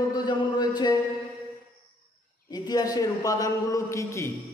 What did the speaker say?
মধ্যে যেমন রয়েছে ইতিহাসের উপাদানগুলো কি কি।